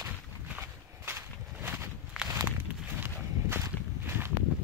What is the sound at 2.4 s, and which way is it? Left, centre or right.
Walk, right.